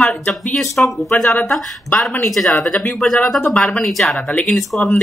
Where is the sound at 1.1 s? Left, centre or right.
Centre.